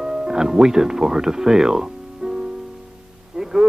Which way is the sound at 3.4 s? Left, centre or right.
Centre.